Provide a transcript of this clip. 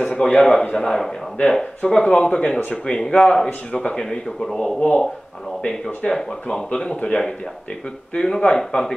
策をやるわけじゃないわけなんで、そこは熊本県の職員が静岡県のいいところを勉強して、熊本でも取り上げてやっていくっていうのが一般的。